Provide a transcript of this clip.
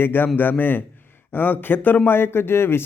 ગામ ગામે ખેતરમાં એક જે.